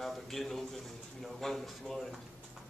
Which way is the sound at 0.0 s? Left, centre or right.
Centre.